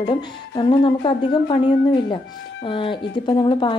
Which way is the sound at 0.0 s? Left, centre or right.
Left.